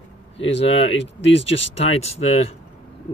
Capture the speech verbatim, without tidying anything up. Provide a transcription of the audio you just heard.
Is uh, it, this just tightens the